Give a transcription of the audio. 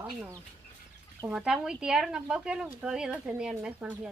No. Como está muy tierno, porque todavía no tenía el mes cuando fui.